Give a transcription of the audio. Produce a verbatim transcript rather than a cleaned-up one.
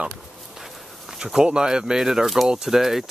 So Colt and I have made it our goal today.